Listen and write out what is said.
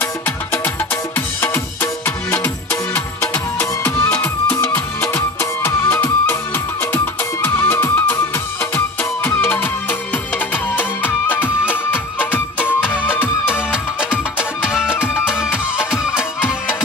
(no speech)